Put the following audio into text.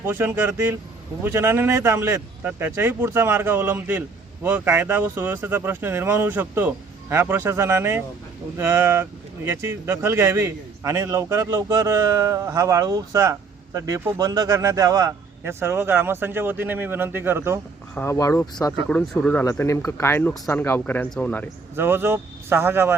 उपोषण करतील, उपोषणाने नाही थांबलेत तर त्याच्याही पुढचा मार्ग अवलंबतील व कायदा व सुव्यवस्थेचा प्रश्न निर्माण होऊ शकतो. ह्या प्रशासनाने याची दखल घ्यावी आणि लवकरात लवकर हा वाळू उपसाचा डेपो बंद करण्यात यावा, या सर्व ग्रामस्थांच्या वतीने मी विनंती करतो. हा वाळू उपसा तिकडून सुरू झाला तर नेमकं काय नुकसान गावकऱ्यांचं होणार आहे? जवळजवळ 6 गावांना.